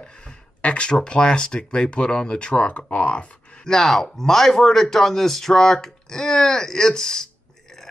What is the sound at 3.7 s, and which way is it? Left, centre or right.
A man's voice, centre.